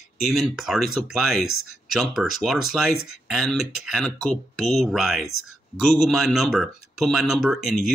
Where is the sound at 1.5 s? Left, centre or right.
Left.